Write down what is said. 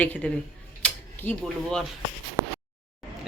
রেখে দেবে। কি বলবো আর।